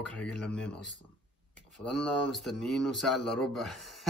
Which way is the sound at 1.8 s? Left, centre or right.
Centre.